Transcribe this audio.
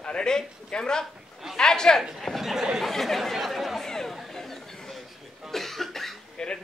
Ready, camera, action.